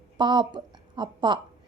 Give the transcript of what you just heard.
Pop அப்பா.